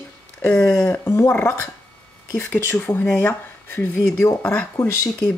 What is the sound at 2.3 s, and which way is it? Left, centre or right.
Speech, left.